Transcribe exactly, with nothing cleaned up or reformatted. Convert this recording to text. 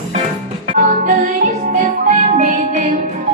По доріжці з ним ідем.